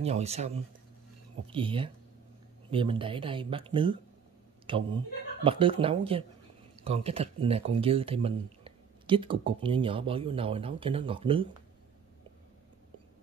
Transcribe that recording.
Nhồi xong một dĩa, bây giờ mình để đây bắt nước trụng, bắt nước nấu chứ. Còn cái thịt này còn dư thì mình chích cục cục nhỏ nhỏ bỏ vô nồi nấu cho nó ngọt nước.